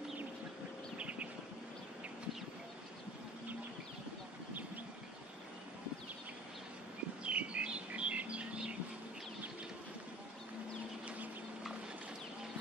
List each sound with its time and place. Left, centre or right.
0.9 s bird: right
7.2 s bird: right